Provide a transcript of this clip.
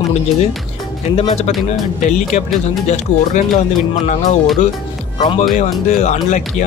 முடிஞ்சது. இந்த மேட்ச்சை பார்த்தீங்கன்னா டெல்லி கேபிட்டல்ஸ் வந்து ஜஸ்ட் ஒரு ரனில் வந்து வின் பண்ணாங்க. ஒரு ரொம்பவே வந்து அன்லக்கியாக.